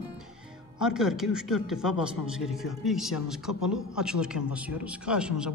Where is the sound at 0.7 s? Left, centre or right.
Centre.